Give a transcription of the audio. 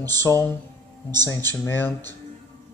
Um som, um sentimento.